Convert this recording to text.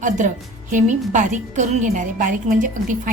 अद्रक हे मी बारीक करून घेणार आहे. बारीक म्हणजे अगदी फाईन.